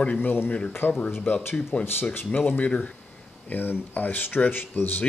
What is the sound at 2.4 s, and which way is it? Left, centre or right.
Speech, left.